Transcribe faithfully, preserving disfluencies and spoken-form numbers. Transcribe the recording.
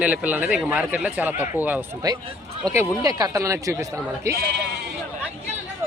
నెలల పిల్లలు అనేది ఇంకా మార్కెట్లో చాలా తక్కువగా వస్తుంటాయి. ఓకే, ఉండే కట్టలు అనేది చూపిస్తాను మనకి.